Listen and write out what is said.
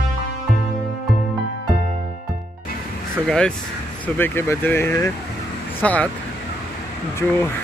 So guys, सुबह के बज रहे हैं 7। जो